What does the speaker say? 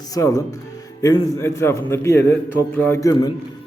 Alın. Evinizin etrafında bir yere toprağa gömün.